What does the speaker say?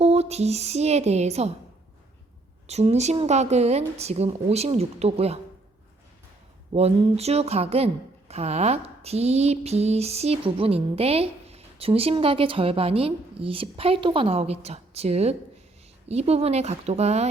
호 DC에 대해서 중심각은 지금 56도고요. 원주각은 각 DBC 부분인데 중심각의 절반인 28도가 나오겠죠. 즉, 이 부분의 각도가